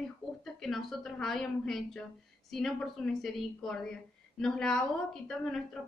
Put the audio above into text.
Justas que nosotros habíamos hecho, sino por su misericordia. Nos lavó quitando nuestros